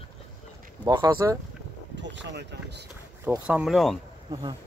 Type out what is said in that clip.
Bahasi? 90 aytamiz. 90 million.